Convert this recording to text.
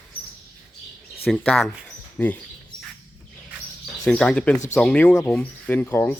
เสียงกลางนี่ เสียงกลางจะเป็น 12 นิ้วครับผม เป็นของ